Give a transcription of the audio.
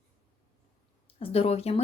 Здоров'я.